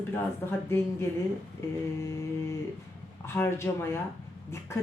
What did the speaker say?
Biraz daha dengeli harcamaya dikkat.